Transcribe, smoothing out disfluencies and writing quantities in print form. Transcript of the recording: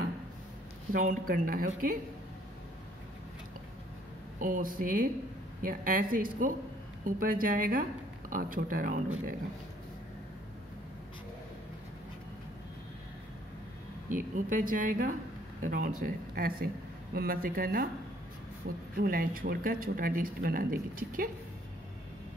Round करना है। Okay, ओ से या ऐसे इसको ऊपर जाएगा और छोटा राउंड हो जाएगा। ये ऊपर जाएगा राउंड से ऐसे मम्मा से करना, वो 2 लाइन छोड़कर छोटा डिस्क बना देगी, ठीक है।